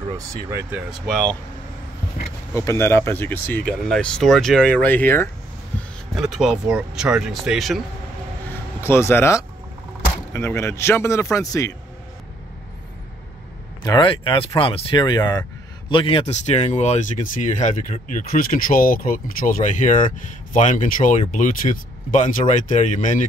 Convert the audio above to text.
Row seat right there as well. Open that up. As you can see, you got a nice storage area right here and a 12-volt charging station. We'll close that up, and then we're going to jump into the front seat. All right, as promised, here we are looking at the steering wheel. As you can see, you have your cruise controls right here, volume control, your Bluetooth buttons are right there, your menu.